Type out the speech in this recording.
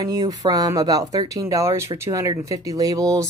You from about $13 for 250 labels.